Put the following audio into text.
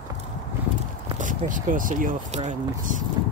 Of course, are your friends.